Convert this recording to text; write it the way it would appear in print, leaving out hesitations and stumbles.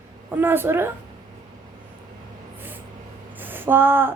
Ondan sonra fa.